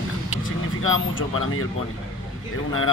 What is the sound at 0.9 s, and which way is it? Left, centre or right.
Speech, left.